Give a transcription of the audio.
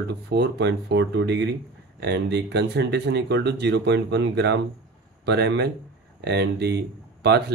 To 4.42 degree and the concentration equal to 0.1 gram per ml and the path.